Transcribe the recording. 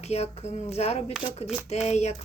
Як заробіток дітей, як